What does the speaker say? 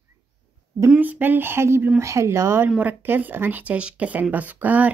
بالنسبة للحليب المحلى المركز غنحتاج كاس عنبة سكر.